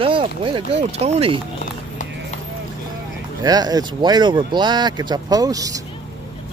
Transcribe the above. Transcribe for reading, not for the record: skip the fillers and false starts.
Up. Way to go, Tony. Yeah, it's white over black. It's a post.